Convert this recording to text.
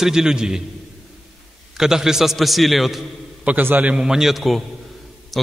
Среди людей. Когда Христа спросили, вот показали ему монетку,